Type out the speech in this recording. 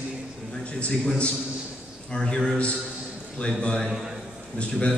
The Nightshade sequence, our heroes, played by Mr.